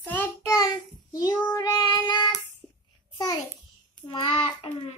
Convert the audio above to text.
Saturn, Uranus, sorry.